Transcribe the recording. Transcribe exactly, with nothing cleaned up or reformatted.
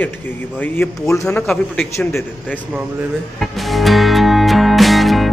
अटकेगी भाई। ये पोल सा ना काफ़ी प्रोटेक्शन दे देता है इस मामले में।